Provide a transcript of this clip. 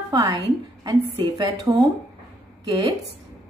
Fine and safe at home. Kids,